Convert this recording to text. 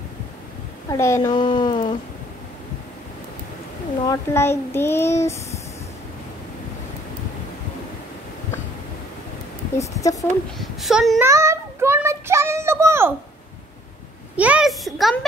But I know, not like this. Is the phone? So now I've drawn my channel logo. Yes, come.